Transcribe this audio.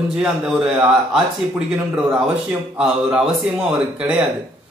அந்த ஒரு ஆட்சியை பிடிக்கணும்ன்ற ஒரு அவசியமும் அவருக்கு கிடையாது.